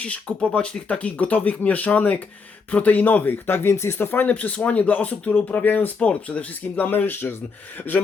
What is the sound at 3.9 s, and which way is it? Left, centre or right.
Speech, left.